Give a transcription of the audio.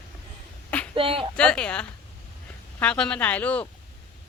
เจะเหรอ พาคนมาถ่ายรูป